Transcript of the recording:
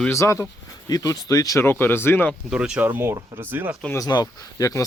І ззаду. І тут стоїть широка резина. До речі, Armor резина, хто не знав, як на.